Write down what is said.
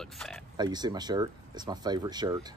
Look fat. Hey, you see my shirt? It's my favorite shirt.